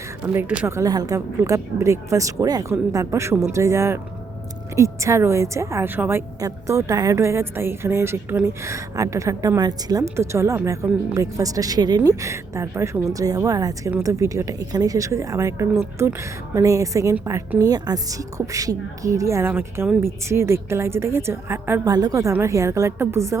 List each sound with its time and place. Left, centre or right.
0.2 s speech: right
0.7 s a woman's voice: right
10.2 s a woman's voice: right
11.9 s a woman's voice: right
13.1 s a woman's voice: right
17.6 s a woman's voice: right
21.8 s a woman's voice: right